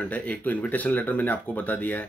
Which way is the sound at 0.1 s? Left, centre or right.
Left.